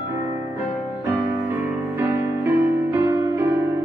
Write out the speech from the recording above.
(no speech)